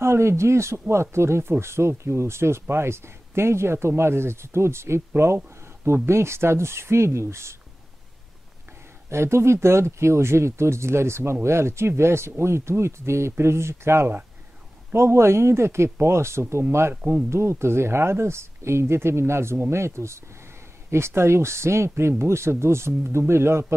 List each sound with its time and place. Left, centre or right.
0.0 s speech: right
9.1 s speech: right
16.9 s speech: right
17.3 s speech: right